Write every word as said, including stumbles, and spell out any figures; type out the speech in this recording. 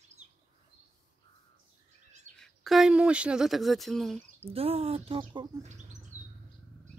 Кай мощно, да, так затянул? Да, так.